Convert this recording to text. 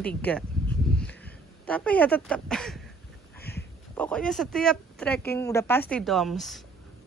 3. Tapi ya tetap, pokoknya setiap trekking udah pasti DOMS.